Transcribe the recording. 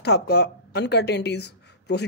था आपका अनसर्टेनिटीज।